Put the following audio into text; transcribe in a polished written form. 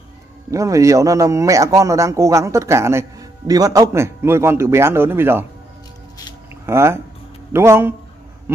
Nhưng phải hiểu là mẹ con là đang cố gắng tất cả này, đi bắt ốc này, nuôi con từ bé lớn đến bây giờ. Đấy, đúng không?